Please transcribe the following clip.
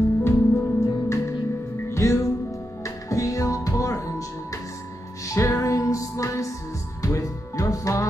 You peel oranges, sharing slices with your father.